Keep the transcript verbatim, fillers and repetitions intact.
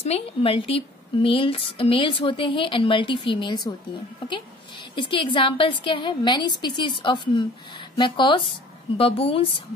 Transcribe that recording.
इसमें multi mails mails होते हैं and multi females होती हैं। ओके, इसके एग्जाम्पल्स क्या है? Many species of macaques, baboons.